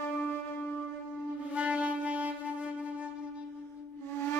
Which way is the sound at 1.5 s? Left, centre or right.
Right.